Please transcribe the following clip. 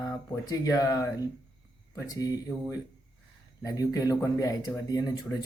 પહોંચી ગયા પછી એવું લાગ્યું કે એ લોકોને બી આવી જવા દઈએ અને જોડે.